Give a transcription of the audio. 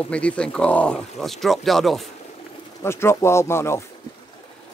Me, they think, oh, let's drop Dad off. Let's drop Wildman off.